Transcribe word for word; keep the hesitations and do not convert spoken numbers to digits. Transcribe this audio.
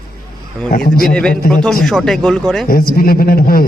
এবং SB eleven প্রথম শটে গোল করে। এসবি ইলেভেনের হয়ে।